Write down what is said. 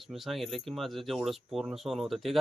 मी सांगितलं की माझं जेवढं पूर्ण सोनं होतं ते.